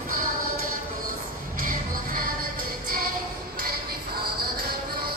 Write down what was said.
Follow the rules, and we'll have a good day when we follow the rules.